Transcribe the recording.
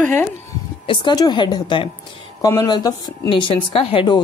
है इसका जो हेड होता है, कॉमनवेल्थ ऑफ नेशंस का हेड।